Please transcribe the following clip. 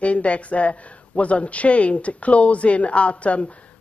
Index was unchanged, closing at